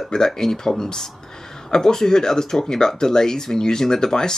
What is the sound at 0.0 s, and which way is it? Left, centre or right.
Speech, centre.